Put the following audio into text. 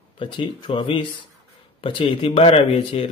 પછી 24, પછી અહીંથી બહાર આવીએ છીએ.